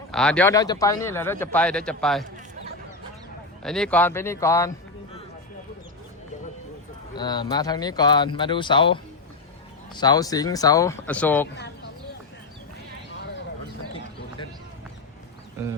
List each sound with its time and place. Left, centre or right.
0.1 s a man's voice: centre
3.6 s speech: centre
7.2 s speech: centre